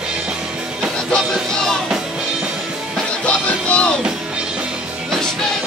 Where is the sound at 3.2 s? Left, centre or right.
Left.